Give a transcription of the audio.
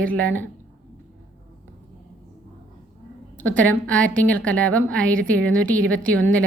പേരിലാണ്. ഉത്തരം ആറ്റിങ്ങൽ കലാപം 1721.